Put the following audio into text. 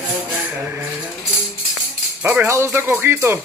Robert, how was the coquito?